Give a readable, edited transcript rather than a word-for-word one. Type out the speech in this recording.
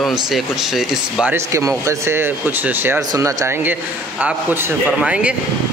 उनसे कुछ इस बारिश के मौके से कुछ शेर सुनना चाहेंगे, आप कुछ फरमाएंगे?